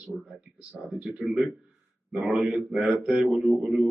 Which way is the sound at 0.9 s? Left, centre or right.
Centre.